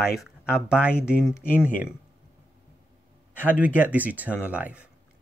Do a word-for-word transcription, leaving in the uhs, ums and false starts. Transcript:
Life abiding in him. How do we get this eternal life?